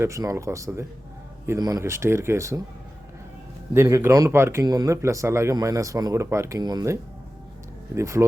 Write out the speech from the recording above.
Reception వాళ్ళకి వస్తుంది. ఇది మనకి స్టేర్ కేసు. దీనికి గ్రౌండ్ పార్కింగ్ ఉంది, ప్లస్ అలాగే -1 కూడా పార్కింగ్ ఉంది. ఇది ఫ్లోర్.